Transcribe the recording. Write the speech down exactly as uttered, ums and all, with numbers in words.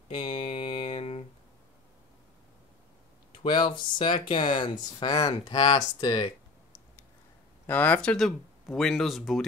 In twelve seconds. Fantastic. Now after the Windows booted,